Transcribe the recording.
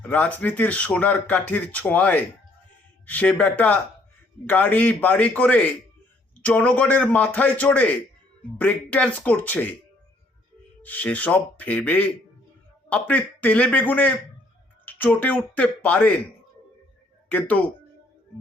রাজনীতির সোনার কাঠির ছোঁয়ায় সে বেটা গাড়ি বাড়ি করে জনগণের মাথায় চড়ে ব্রেকড্যান্স করছে। সেসব ভেবে আপনি তেলে বেগুনে চটে উঠতে পারেন, কিন্তু।